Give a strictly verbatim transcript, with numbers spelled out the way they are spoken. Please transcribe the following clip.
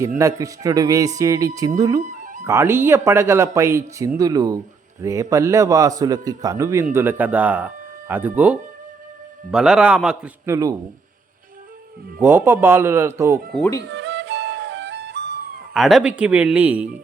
చిన్న కృష్ణుడు వేసేడి చిందులు, కాళీయ పడగలపై చిందులు రేపల్లె వాసులకి కనువిందులు కదా. అదుగో బలరామకృష్ణులు గోపబాలులతో కూడి అడవికి వెళ్ళి.